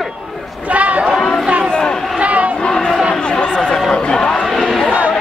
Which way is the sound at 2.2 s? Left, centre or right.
Right.